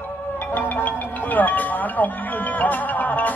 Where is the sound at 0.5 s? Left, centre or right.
Left.